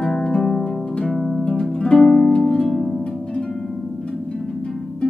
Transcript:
(no speech)